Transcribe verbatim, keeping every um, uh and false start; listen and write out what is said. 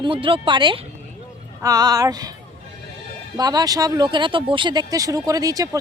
সমুদ্র পাড়ে। আর বাবা, সব লোকেরা তো বসে দেখতে শুরু করে দিয়েছে।